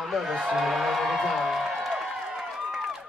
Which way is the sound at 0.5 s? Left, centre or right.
Centre.